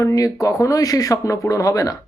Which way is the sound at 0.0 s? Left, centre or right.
Left.